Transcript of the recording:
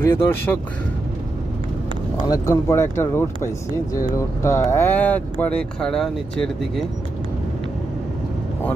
প্রিয় দর্শক, অনেকক্ষণ পরে একটা রোড পাইছি, যে রোডটা একবারে খাড়া নিচের দিকে।